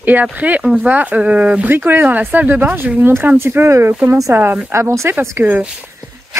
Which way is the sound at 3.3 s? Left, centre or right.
Right.